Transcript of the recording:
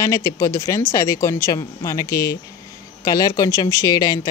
తిప్పొద్దు friends, అది కొంచెం మనకి కలర్ కొంచెం షేడ్ అయిన.